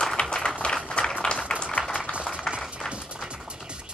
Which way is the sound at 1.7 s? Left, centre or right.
Left.